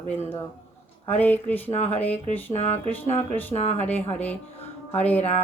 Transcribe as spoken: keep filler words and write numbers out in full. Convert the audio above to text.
বৃন্দ। হরে কৃষ্ণ হরে কৃষ্ণ কৃষ্ণ কৃষ্ণ হরে হরে, হরে রাম।